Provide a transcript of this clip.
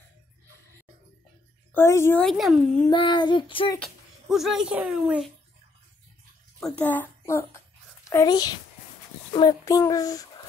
Guys, you like that magic trick? It was right here and went like that. Look. Ready? My fingers.